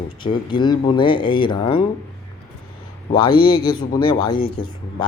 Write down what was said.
즉 1분의 a랑 y의 계수분의 y의 계수.